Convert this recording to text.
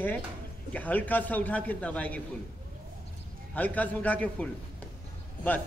है कि हल्का सा उठा के दबाएंगे फुल, हल्का सा उठा के फुल, बस।